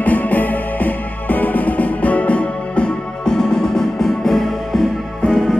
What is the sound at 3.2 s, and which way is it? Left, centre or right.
Music, centre.